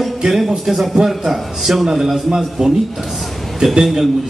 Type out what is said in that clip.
Queremos que esa puerta sea una de las más bonitas que tenga el municipio.